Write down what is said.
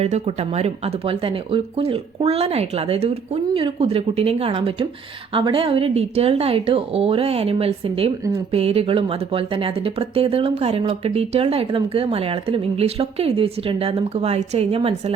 കഴുതക്കുട്ടന്മാരും അതുപോലെ തന്നെ ഒരു കുള്ളനായിട്ടുള്ള, അതായത് ഒരു കുഞ്ഞൊരു കുതിരക്കുട്ടീനെയും കാണാൻ പറ്റും. അവിടെ അവർ ഡീറ്റെയിൽഡ് ആയിട്ട് ഓരോ ആനിമൽസിന്റെയും പേരുകളും അതുപോലെ തന്നെ അതിന്റെ പ്രത്യേകതകളും കാര്യങ്ങളൊക്കെ ഡീറ്റെയിൽഡ് ആയിട്ട് നമുക്ക് മലയാളത്തിലും ഇംഗ്ലീഷിലൊക്കെ എഴുതി വെച്ചിട്ടുണ്ട്. അത് നമുക്ക് വായിച്ചു കഴിഞ്ഞാൽ മനസ്സിലാവും.